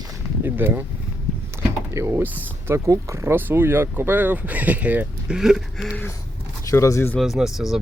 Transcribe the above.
Іде. І ось таку красу я купив. Хе-хе. Вчора з'їздила з Настю за.